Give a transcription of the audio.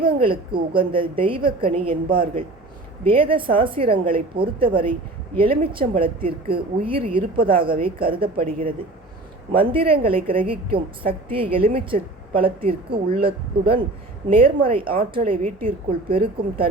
தெய்வங்களுக்கு உகந்த தெய்வக்கனி என்பார்கள். வேத சாஸ்திரங்களை பொறுத்தவரை எலுமிச்சம்பழத்திற்கு உயிர் இருப்பதாகவே கருதப்படுகிறது. மந்திரங்களை கிரகிக்கும் சக்தியை எலுமிச்சை பழத்திற்கு உள்ளதுடன் நேர்மறை ஆற்றலை வீட்டிற்குள் பெருக்கும்.